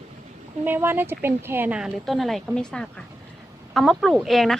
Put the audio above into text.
คุณแม่ว่าน่าจะเป็นแคนาหรือต้นอะไรก็ไม่ทราบค่ะ เอามาปลูกเองนะคะ